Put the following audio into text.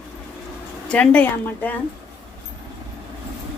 செண்டையாமட்ட.